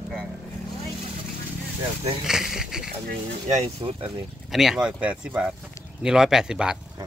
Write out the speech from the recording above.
ก็แล้วแต่ อันนี้ใหญ่สุด อันนี้ อันเนี้ย 180 บาท นี่ 180 บาท ครับ